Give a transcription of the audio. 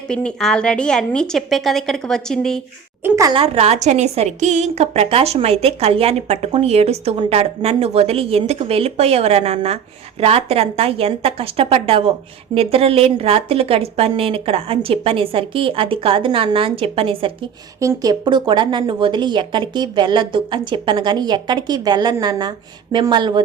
పిన్ని ఆల్రెడీ అన్నీ చెప్పే కదా ఇక్కడికి వచ్చింది. ఇంకా అలా రాజ్ అనేసరికి ఇంకా ప్రకాశం అయితే కళ్యాణి పట్టుకుని ఏడుస్తూ ఉంటాడు. నన్ను వదిలి ఎందుకు వెళ్ళిపోయేవరా నాన్న, రాత్రంతా ఎంత కష్టపడ్డావో, నిద్రలేని రాత్రులు గడిపాను నేను ఇక్కడ అని చెప్పనేసరికి, అది కాదు నాన్న అని చెప్పనేసరికి, ఇంకెప్పుడు కూడా నన్ను వదిలి ఎక్కడికి వెళ్ళొద్దు అని చెప్పాను. కానీ ఎక్కడికి వెళ్ళను నాన్న, మిమ్మల్ని.